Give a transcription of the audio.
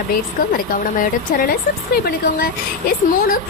அப்டேட்ஸ்க்கு மறக்காம நம்ம யூடியூப் சேனலை சப்ஸ்கிரைப் பண்ணிக்கோங்க. எஸ், 3.